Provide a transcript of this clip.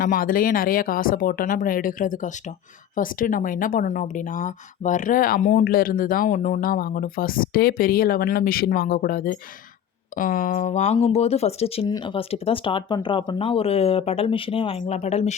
நம்ம அதுலேயே நிறைய காசை போட்டோன்னா அப்புறம் எடுக்கிறது கஷ்டம். ஃபஸ்ட்டு நம்ம என்ன பண்ணணும் அப்படின்னா, வர்ற அமௌண்ட்டில் இருந்து தான் ஒன்று ஒன்றா வாங்கணும். ஃபஸ்ட்டே பெரிய லெவலில் மிஷின் வாங்கக்கூடாது. வாங்கும்போது ஃபஸ்ட்டு இப்போ தான் ஸ்டார்ட் பண்ணுறோம் அப்படின்னா ஒரு பெடல் மிஷினே வாங்கிக்கலாம். Pedal machine.